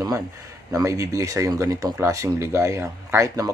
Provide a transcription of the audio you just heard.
Man na maibibigay sa yung ganitong klaseng ligaya. Kahit na